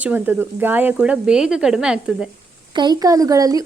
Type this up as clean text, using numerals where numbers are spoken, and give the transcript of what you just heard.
ಹಚ್ಚುವಂಥದ್ದು. ಗಾಯ ಕೂಡ ಬೇಗ ಕಡಿಮೆ ಆಗ್ತದೆ. ಕೈಕಾಲುಗಳಲ್ಲಿ.